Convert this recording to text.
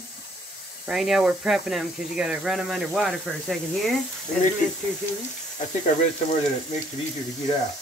Right now we're prepping them because you got to run them underwater for a second here. I think I read somewhere that it makes it easier to get out.